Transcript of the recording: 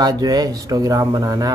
आज जो है हिस्टोग्राम बनाना है।